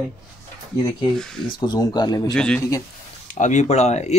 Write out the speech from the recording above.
ये देखिए, इसको जूम कर लें, ठीक है। अब ये पड़ा है।